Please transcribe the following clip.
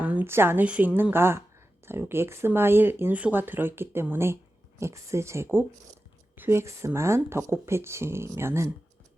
남지 않을 수 있는가? 자, 여기 x-1 인수가 들어있기 때문에 x제곱 qx만 더 곱해지면은.